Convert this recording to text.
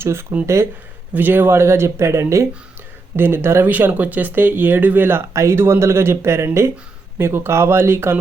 చూసుకుంటే విజయవాడగా చెప్పాడండి. దీని ధర విషయానికి వచ్చేస్తే 7,500గా చెప్పారండి. మీకు కావాలి.